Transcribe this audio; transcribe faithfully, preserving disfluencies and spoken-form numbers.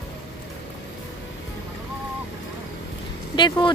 Đây cô.